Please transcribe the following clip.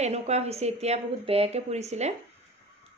এনেকুৱা হৈছে এতিয়া, বহুত বেয়াকৈ পুৰিছিলে।